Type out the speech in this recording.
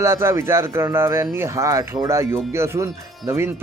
विचार करणाऱ्यांनी हा आठवडा योग्य असून नवीन.